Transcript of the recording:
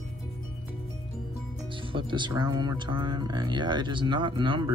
Let's flip this around one more time, and yeah, it is not numbered.